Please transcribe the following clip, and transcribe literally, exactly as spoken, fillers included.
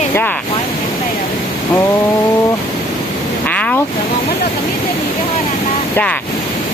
จ้า หอยมันยังได้แล้ว โอ้เอา แต่มองมันเราก็มีแต่นี้ไปหอยนั่นละ จ้า